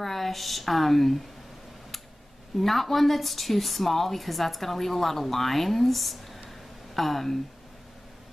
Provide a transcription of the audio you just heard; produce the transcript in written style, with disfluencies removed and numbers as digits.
Brush, not one that's too small because that's going to leave a lot of lines.